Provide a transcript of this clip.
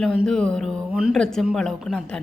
இதில் வந்து ஒரு 1.5 செம்பு அளவுக்கு நான் தண்ணி.